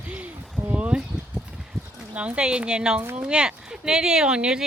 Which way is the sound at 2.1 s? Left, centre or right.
Centre.